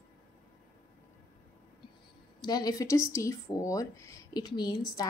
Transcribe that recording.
Then if it is T4, it means that